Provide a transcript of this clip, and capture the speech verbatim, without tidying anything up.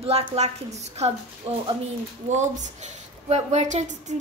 Black Lycans cub, oh, I mean wolves. We're, we're trying to.